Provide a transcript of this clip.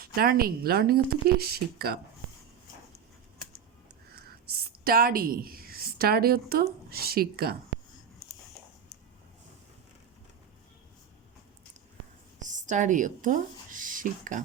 Learning, learning অর্থ কি? শিক্ষা। স্টাডি, স্টাডি অর্থ শিক্ষা। স্টাডি অর্থ শিক্ষা।